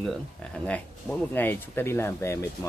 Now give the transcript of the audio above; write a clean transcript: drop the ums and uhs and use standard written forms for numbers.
Ngưỡng hàng ngày. Mỗi một ngày chúng ta đi làm về mệt mỏi.